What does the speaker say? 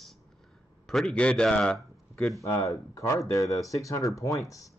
Pretty good card there, though. 600 points.